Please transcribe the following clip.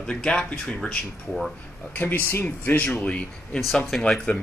The gap between rich and poor can be seen visually in something like the